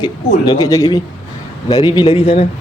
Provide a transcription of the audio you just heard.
Cool. Joget, joget, Bi. Lari, Bi, lari sana.